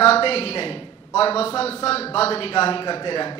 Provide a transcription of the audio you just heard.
हटाते ही नहीं और मुसलसल बदनिगाही करते रहते।